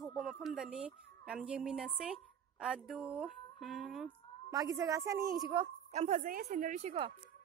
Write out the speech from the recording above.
ꯊꯣꯛꯄ ꯃꯐꯝꯗꯅꯤ ꯃꯌꯥꯝ ꯌꯦꯡꯃꯤꯟꯅꯁꯦ꯫ ꯑꯗꯨ ꯃꯥꯒꯤ ꯖꯒꯥꯁꯦ ꯍꯥꯟꯅ ꯌꯦꯡꯁꯤꯀꯣ꯫ ꯌꯥꯝ ꯐꯖꯩꯌꯦ ꯁꯤꯅꯔꯤꯁꯤꯀꯣ꯫